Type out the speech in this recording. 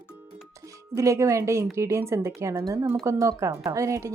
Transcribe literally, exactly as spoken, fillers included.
ഇതിലേക്ക് വേണ്ട ഇൻഗ്രീഡിയൻസ് എന്തൊക്കെയാണെന്ന് നമുക്കൊന്ന് നോക്കാം. അതിനായിട്ട്.